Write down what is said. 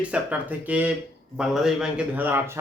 Chapter থেকে বাংলাদেশ ব্যাংকে 2008 সাল।